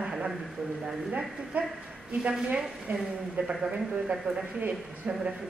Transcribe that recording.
Al ámbito de la didáctica y también en el Departamento de Cartografía y Expresión Gráfica.